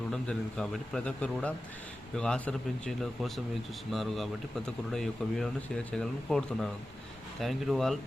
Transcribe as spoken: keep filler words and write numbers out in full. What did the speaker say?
జరిగింది. కాబట్టి ప్రతి ఒక్కరు కూడా ఈ యొక్క ఆసరా పింఛన్ల కోసం వేచి చూస్తున్నారు. కాబట్టి ప్రతి ఒక్కరు కూడా ఈ యొక్క వీడియోను షేర్ చేయగలరని కోరుతున్నాను. Thank you to all.